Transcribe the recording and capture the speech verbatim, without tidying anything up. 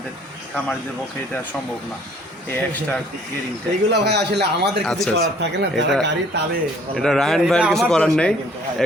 খামারিদের পক্ষে এটা সম্ভব না, এই এক্সট্রা কেয়ারিংটা। এইগুলো ভাই আসলে আমাদের কিছু আচ্ছা, করার থাকে না, যারা এটা- গাড়ি তালে। এটা রায়হান ভাইয়ের কিছু করার নেই। কিন্তু ভাই।